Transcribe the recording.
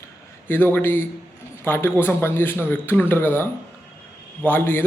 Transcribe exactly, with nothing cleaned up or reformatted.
ఏదో ఒకటి పార్టీ కోసం పనిచేసిన వ్యక్తులు ఉంటారు కదా, వాళ్ళు ఏదో.